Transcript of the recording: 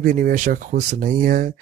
भी निवेशक खुश नहीं है।